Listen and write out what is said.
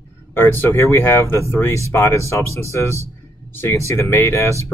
Alright, so here we have the three spotted substances. So you can see the MAIT-S,